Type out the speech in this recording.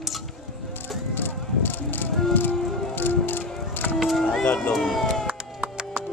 God love you.